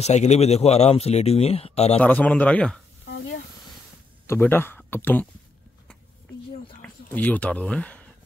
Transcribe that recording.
साइकिलें भी देखो आराम से लेटी हुई हैं, आराम। सारा सामान अंदर आ गया? आ गया। तो बेटा अब तुम ये उतार दो। है।